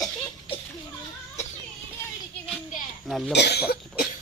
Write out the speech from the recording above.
നല്ല.